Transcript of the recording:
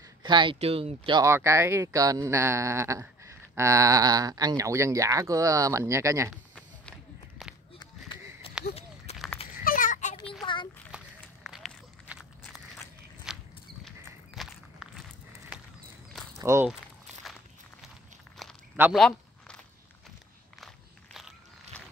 Khai trương cho cái kênh ăn nhậu dân dã của mình nha cả nhà. Hello everyone. Ồ, đông lắm.